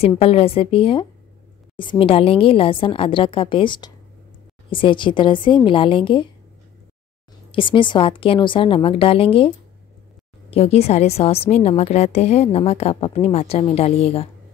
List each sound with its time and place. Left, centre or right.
0.0 s a woman's voice: left
7.5 s a woman's voice: centre
10.5 s a woman's voice: left